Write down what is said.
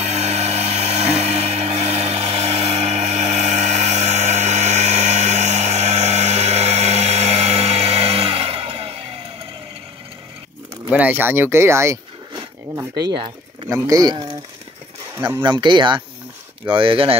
Bữa nay xạ nhiêu ký đây? 5 ký à. 5 ký. 5 ký hả? Rồi cái này.